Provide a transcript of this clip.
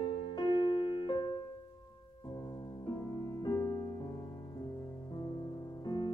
(no speech)